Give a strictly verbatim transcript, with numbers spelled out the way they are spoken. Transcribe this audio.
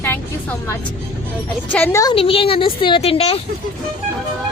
Thank you so much. Chandu, ನಿಮ್ಗೆ ಹೆಂಗ್ ಅನ್ನಿಸ್ತು ಇವತ್ತಿನ ಡೇ?